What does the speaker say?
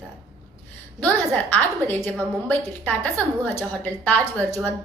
2008 मध्ये जेव्हा मुंबईतील टाटा समूहाच्या हॉटेल ताजवर जेव्हा